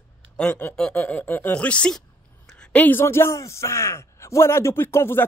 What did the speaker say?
en Russie. Et ils ont dit, enfin, voilà, depuis qu'on vous a